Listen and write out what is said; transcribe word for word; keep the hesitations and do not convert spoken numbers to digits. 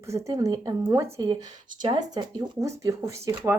Позитивної емоції, щастя і успіху всіх ваших.